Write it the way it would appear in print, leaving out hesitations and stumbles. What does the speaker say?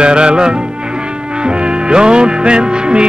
That I love. Don't fence me.